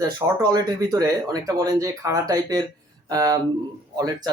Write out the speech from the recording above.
Short ওয়ালেটের ভিতরে অনেকটা বলেন যে খাড়া টাইপের ওয়ালেট।